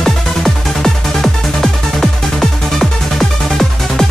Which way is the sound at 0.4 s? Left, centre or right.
Centre.